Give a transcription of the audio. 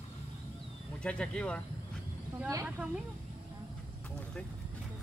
Muchacha aquí va. ¿Con quién? ¿Conmigo? Con usted.